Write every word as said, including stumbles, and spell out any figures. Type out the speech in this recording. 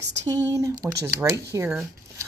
sixteen, which is right here.